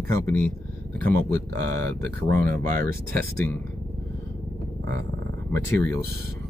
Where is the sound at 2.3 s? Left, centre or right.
Right.